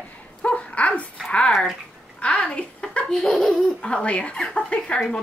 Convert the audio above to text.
Whew, I'm tired. I need Aaliyah, I think I already.